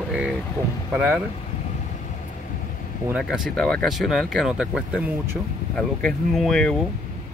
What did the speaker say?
Comprar una casita vacacional que no te cueste mucho, algo que es nuevo.